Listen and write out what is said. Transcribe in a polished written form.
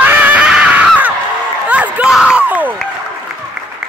Let's go!